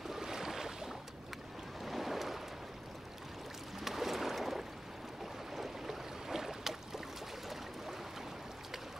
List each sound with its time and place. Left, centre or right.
0.1 s a sound: centre
1.8 s boat: centre
3.8 s boat: centre